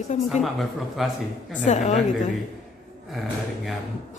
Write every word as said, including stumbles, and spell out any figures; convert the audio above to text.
Sama berfluktuasi, kadang-kadang oh, gitu. Dari uh, ringan.